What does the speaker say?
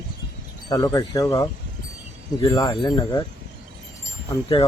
तालुका शेवगाव, जिल्हा अहिल्यानगर. आमच्या.